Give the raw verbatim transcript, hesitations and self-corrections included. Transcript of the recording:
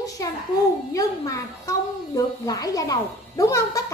Shampoo nhưng mà không được gãi da đầu, đúng không? Tất cả.